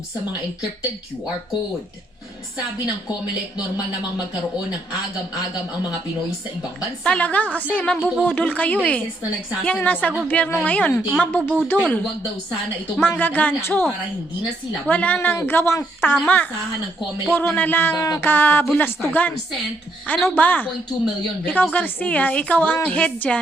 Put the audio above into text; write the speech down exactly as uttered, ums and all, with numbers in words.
Sa mga encrypted Q R code. Sabi ng COMELEC, normal namang magkaroon ng agam-agam ang mga Pinoy sa ibang bansa. Talaga, kasi mambubudol kayo eh. Yang nasa gobyerno ngayon, mabubudol. Pero wag daw sana itong Manggagancho. Para hindi na sila Wala nang gawang tama. Puro na lang kabulastugan. Ano ba? Ikaw, Garcia, ikaw ang head dyan.